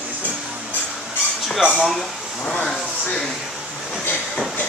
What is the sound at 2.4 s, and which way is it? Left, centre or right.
Speech, centre.